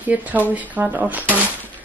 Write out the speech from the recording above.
Hier taue ich gerade auch schon.